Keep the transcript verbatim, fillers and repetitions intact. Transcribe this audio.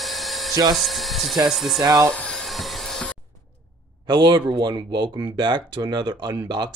Just to test this out. Hello everyone, welcome back to another unboxing.